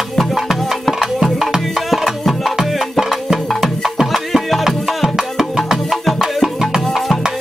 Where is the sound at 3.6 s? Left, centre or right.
Centre.